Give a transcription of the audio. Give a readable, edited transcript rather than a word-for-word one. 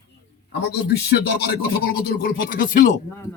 আমাকে বিশ্বের দরবারে কথা বলার মতন কোন পতাকা ছিল?